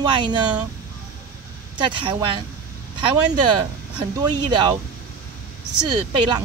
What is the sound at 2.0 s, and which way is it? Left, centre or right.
Speech, centre.